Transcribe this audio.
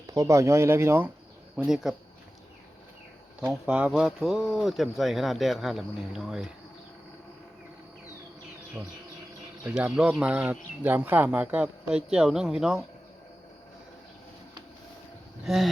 พอบ่าวย้อยแล้วพี่น้อง มื้อนี้กับท้องฟ้าเพราะโธ่แจ่มใสขนาด แดดขนาดแล้วมื้อนี้พี่น้องเอ้ย พยายามรอบมา ยามข้ามาก็ได้แจ่วนึงพี่น้อง